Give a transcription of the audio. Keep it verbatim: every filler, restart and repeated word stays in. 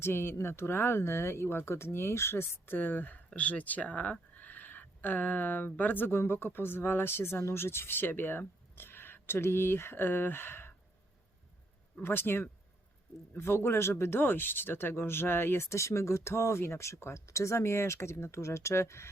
Bardziej naturalny i łagodniejszy styl życia e, bardzo głęboko pozwala się zanurzyć w siebie, czyli e, właśnie w ogóle, żeby dojść do tego, że jesteśmy gotowi na przykład, czy zamieszkać w naturze, czy